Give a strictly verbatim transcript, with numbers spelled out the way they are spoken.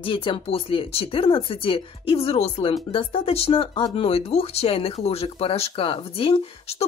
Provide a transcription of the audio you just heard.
Детям после четырнадцати и взрослым достаточно одной-двух чайных ложек порошка в день, чтобы